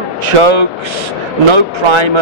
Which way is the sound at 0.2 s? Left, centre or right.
Right.